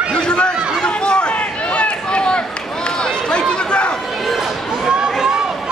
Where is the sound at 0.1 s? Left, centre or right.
Left.